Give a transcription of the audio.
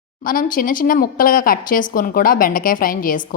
మనం చిన్న చిన్న ముక్కలుగా కట్ చేసుకొని కూడా బెండకాయ ఫ్రైని చేసుకోవచ్చు.